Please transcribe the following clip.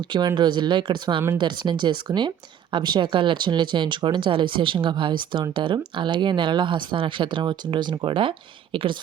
ముఖ్యమైన రోజుల్లో ఇక్కడ స్వామిని దర్శనం చేసుకుని అభిషేకాలు, అర్చనలు చేయించుకోవడం చాలా విశేషంగా భావిస్తూ ఉంటారు. అలాగే నెలలో హస్త నక్షత్రం వచ్చిన రోజున కూడా ఇక్కడ.